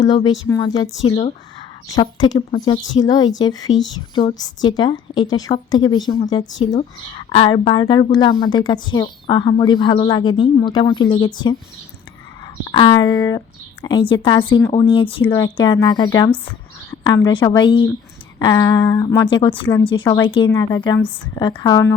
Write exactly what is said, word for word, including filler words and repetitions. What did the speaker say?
বেশ মজার ছিল। সব থেকে মজার ছিল এই যে ফিশ টোস্ট যেটা, এটা সব থেকে বেশি মজার ছিল। আর বার্গারগুলো আমাদের কাছে আহামরি ভালো লাগেনি, মোটামুটি লেগেছে। আর এই যে তাসিন ও নিয়েছিল একটা নাগা ড্রামস। আমরা সবাই মজা করছিলাম যে সবাইকে নাগা ড্রামস খাওয়ানো।